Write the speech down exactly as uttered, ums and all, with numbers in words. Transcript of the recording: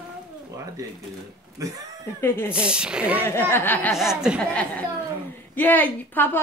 Well, I did good. Yeah, Papa.